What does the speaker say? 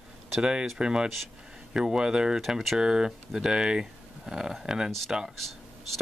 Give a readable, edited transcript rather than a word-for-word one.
Today is pretty much your weather, temperature, the day, and then stocks.